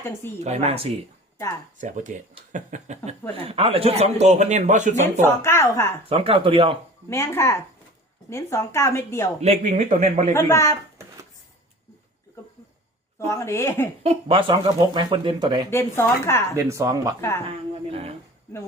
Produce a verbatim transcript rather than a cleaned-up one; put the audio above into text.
จังสี่ ลอยมากสี่ จ้ะ แสบโปรเจ เพิ่นน่ะ เอาละชุดสองตัวเพิ่นเน้นบ่ชุดเน้น สองตัว สองเก้าค่ะ สองเก้าตัวเดียว แม่นค่ะ เน้นสองเก้าเม็ดเดียว เลขวิ่งนี่ตัวเน้นบ่เลขวิ่ง เพิ่นว่าสองอันนี้ บ่สองกับหกไหมเพิ่นเด่นตัวใด เด่นสองค่ะ เด่นสองบ่ ค่ะ ทางว่าแม่หมู แม่